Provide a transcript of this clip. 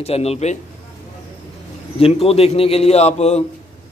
Channel पे, जिनको देखने के लिए आप।